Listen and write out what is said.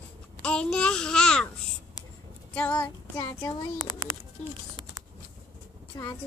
In the house.